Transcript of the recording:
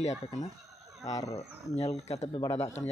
ᱞᱟᱹᱭ ᱟᱯᱮ ᱠᱟᱱᱟ᱾ ᱟᱨ ᱧᱮᱞ ᱠᱟᱛᱮ ᱯᱮ ᱵᱟᱲᱟᱭ ᱫᱟᱲᱮᱭᱟᱜ ᱠᱟᱱ ᱜᱮᱭᱟ᱾